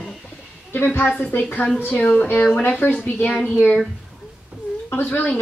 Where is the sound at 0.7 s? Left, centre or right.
Left.